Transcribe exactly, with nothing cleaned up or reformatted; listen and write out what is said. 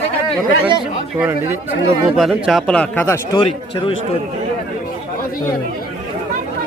Okay friends, చూడండి, ఇది సింగభూపాలెం చేపల కథ, స్టోరీ, చెరువు స్టోరీ. ఆ.